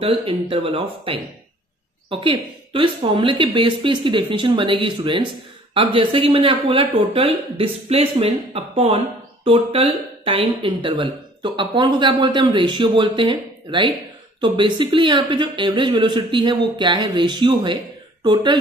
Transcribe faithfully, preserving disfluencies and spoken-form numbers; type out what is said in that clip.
Interval of time. Okay, तो इस फॉर्मूले के बेस पे इसकी डेफिनेशन बनेगी स्टूडेंट्स। अब जैसे कि मैंने आपको बोला total displacement upon total time interval, तो अपॉन को क्या बोलते हैं हम, रेशियो बोलते हैं, राइट। तो बेसिकली यहाँ पे जो एवरेज वेलोसिटी है वो क्या है, रेशियो है टोटल।